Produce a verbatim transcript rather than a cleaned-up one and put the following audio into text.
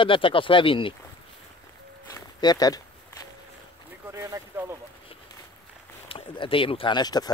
Szednetek, azt levinni. Érted? Mikor érnek ide a lovak? Délután, este felé.